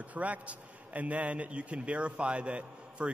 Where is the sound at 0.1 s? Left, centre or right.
Right.